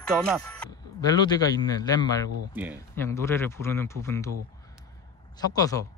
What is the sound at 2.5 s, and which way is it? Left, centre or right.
Speech, centre.